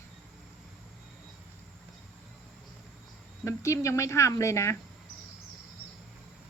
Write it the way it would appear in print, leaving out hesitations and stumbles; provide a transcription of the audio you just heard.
น้ำจิ้มยังไม่ทำเลยนะ